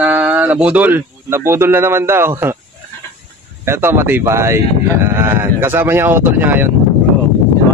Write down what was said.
Nabudol. Nabudol na naman daw. Ito matibay. Yan. Kasama niya utol niya ngayon.